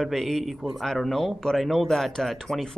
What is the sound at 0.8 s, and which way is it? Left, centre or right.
A man's voice, centre.